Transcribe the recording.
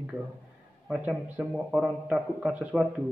Macam semua orang takutkan sesuatu.